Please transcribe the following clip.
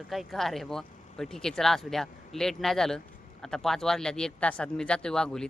काय का रे बुवा, पण ठीक आहे, चला असू द्या, लेट नाही झालं. आता 5 वाजल्यात, 1 तासात मी जातोय वाघोलीत.